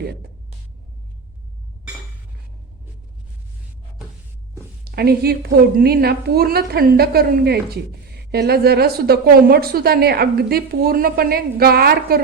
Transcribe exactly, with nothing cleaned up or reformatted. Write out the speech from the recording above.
आणि ही फोडणी ना पूर्ण थंड करून घ्यायची. याला जरा सुद्धा कोमट सुद्धा नाही, अगदी पूर्णपणे गार करून.